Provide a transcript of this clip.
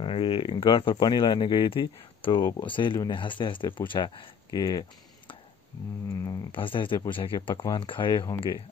घाट पर पानी लाने गई थी तो सहेलियों ने हंसते हंसते पूछा कि पकवान खाए होंगे।